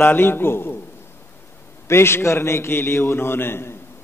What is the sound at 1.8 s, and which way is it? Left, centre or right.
A man's voice, left.